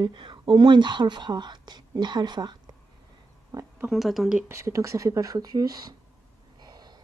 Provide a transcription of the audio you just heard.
Au moins une half heart. Une half heart. Ouais, par contre, attendez, parce que tant que ça fait pas le focus.